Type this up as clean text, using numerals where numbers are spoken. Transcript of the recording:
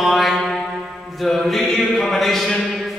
By the linear combination.